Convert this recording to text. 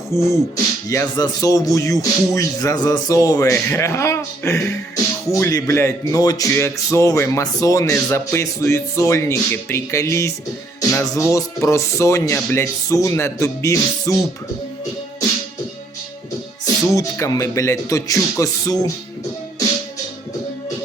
Ху, я засовую хуй за засови. Хулі, блядь, ночью, як сови, масони записують сольники, приколись на зло спросоння, блядь, суне тобі в суп. Сутками, блядь, точу косу.